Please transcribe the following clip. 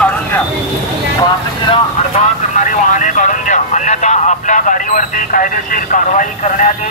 काढून घ्या. वाहतुकीला अडथळा करणारी वाहने काढून घ्या, अन्यथा आपल्या गाडीवरती कायदेशीर कारवाई करण्यात येईल.